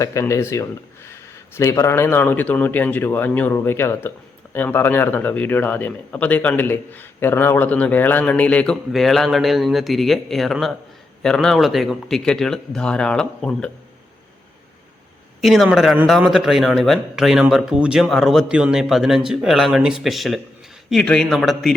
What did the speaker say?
Second AC ഉണ്ട്. സ്ലീപ്പറാണെങ്കിൽ 495 രൂപ, 500 രൂപയ്ക്കകത്ത്. ഞാൻ പറഞ്ഞായിരുന്നല്ലോ വീഡിയോയുടെ ആദ്യമേ. അപ്പോൾ അതേ കണ്ടില്ലേ, എറണാകുളത്ത് നിന്ന് വേളാങ്കണ്ണിയിലേക്കും വേളാങ്കണ്ണിയിൽ നിന്ന് തിരികെ എറണാകുളത്തേക്കും ടിക്കറ്റുകൾ ധാരാളം ഉണ്ട്. ഇനി നമ്മുടെ രണ്ടാമത്തെ ട്രെയിനാണ് ഇവൻ. Train number 06115 Velankanni special. ഈ ട്രെയിൻ നമ്മുടെ